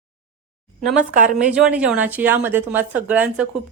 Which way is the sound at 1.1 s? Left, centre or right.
Right.